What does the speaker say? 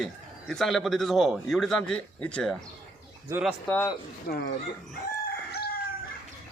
ती चांगल्या पद्धतीचं व्हावं एवढीच आमची इच्छा आहे. जर रस्ता.